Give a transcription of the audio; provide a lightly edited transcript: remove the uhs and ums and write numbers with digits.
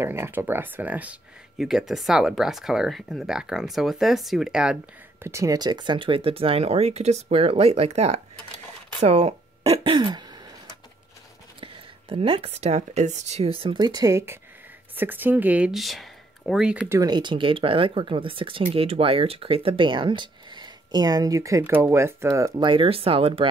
Natural brass finish, you get the solid brass color in the background. So with this, you would add patina to accentuate the design, or you could just wear it light like that. So the next step is to simply take 16 gauge, or you could do an 18 gauge, but I like working with a 16 gauge wire to create the band. And you could go with the lighter solid brass.